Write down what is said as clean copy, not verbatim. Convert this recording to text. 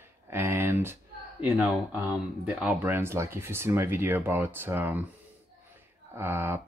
And you know, there are brands like, if you've seen my video about